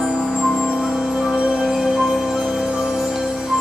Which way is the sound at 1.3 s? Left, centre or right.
Right.